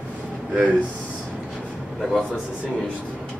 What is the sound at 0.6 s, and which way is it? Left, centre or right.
Speech, right.